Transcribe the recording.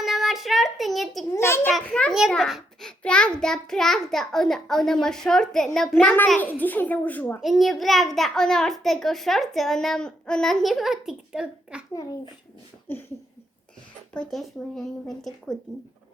Ona ma shorty, nie TikToka. Nie, nieprawda. Nie, prawda, prawda, ona ma shorty, no prawda. Mama mi dzisiaj założyła. Nieprawda, ona ma tego shorty, ona nie ma TikToka. No już. Chociaż może nie będzie kłótni.